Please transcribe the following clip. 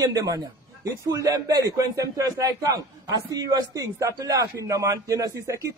Name dem a nyam. It full dem belly, quench dem thirst like tang. A serious thing, stop to laugh him no man. Yuh nuh see seh Kitty.